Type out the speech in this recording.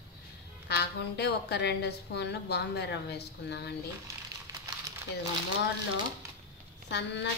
కాకుంటే ఒక 2 స్పూన్లు బాంబే రవ్వ వేసుకుందామండి. ఇదిగో మోర్లో సన్న.